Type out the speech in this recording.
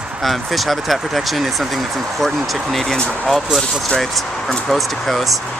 Fish habitat protection is something that's important to Canadians of all political stripes from coast to coast.